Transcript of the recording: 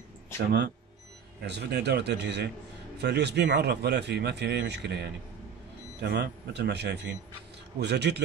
تمام. يعني إذا فتنا إدارة أجهزة فال USB معرف ولا في، ما في أي مشكلة يعني. تمام، مثل ما شايفين. وإذا جيت.